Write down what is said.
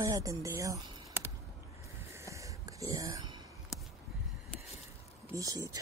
해야 된대요. 그래야 밑이.